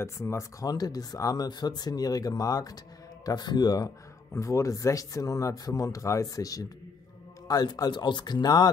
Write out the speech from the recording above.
Was konnte dieses arme 14-jährige Magd dafür und wurde 1635 als aus Gnade